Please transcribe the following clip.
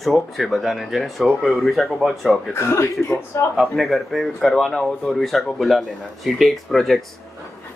શોખ છે બધાને, જેને શોખ હોય. उर्विशा को बहुत शौक है। तुम किसी को अपने घर पे करवाना हो तो उर्विशा को बुला लेना। She takes projects.